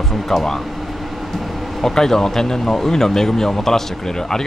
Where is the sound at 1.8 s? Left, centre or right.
Centre.